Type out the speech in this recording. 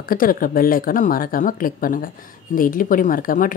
பக்கத்தில் இருக்கிற பெல் ஐக்கானை மறக்காமல் கிளிக் பண்ணுங்கள். இந்த இட்லி பொடி மறக்காமல்.